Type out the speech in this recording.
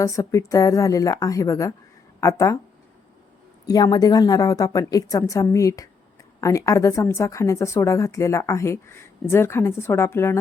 असं पीठ तयार झालेलं आहे बघा. आता यामध्ये घालणार आहोत आपण 1 चमचा मीठ आणि अर्धा चमचा खाण्याचा सोडा घातलेला आहे. जर खाण्याचा सोडा आपल्याला